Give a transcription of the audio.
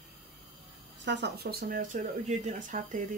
Saasaan usoo sameeya soo ujeedin, asxaabteydii.